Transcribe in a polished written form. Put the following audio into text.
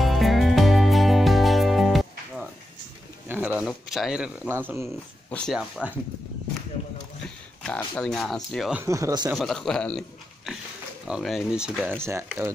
Oh, yang ranup cair langsung persiapan. Kakak ngasih, oh, harusnya pada balik. Oke, ini sudah saya.